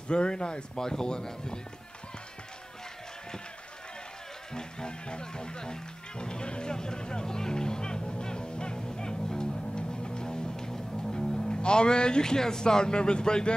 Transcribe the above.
Very nice, Michael and Anthony. Oh man, you can't start a nervous breakdown.